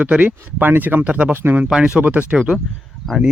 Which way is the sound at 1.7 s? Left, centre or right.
Centre.